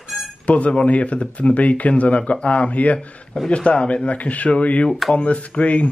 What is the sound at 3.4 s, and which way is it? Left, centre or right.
Speech, left.